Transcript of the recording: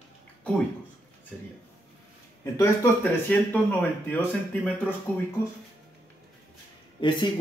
Cúbicos sería. Entonces estos 392 centímetros cúbicos es igual.